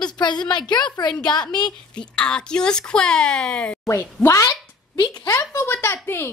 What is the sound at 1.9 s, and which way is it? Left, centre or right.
Speech, centre.